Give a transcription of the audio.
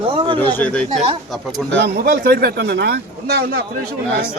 ఈరోజు ఏదైతే తప్పకుండా మొబైల్ సైడ్ పెట్టండి. న్యాయస్థానం.